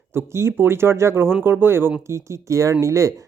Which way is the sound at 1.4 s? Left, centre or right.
Right.